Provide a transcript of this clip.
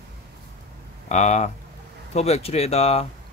터보 액츄에이터.